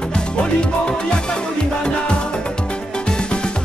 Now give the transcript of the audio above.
Bolingo yaka tolingana.